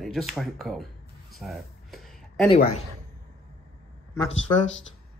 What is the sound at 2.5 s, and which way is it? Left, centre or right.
Speech, centre.